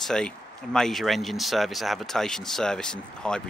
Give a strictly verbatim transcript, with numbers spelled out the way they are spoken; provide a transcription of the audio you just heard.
T, a major engine service, a habitation service in Highbury.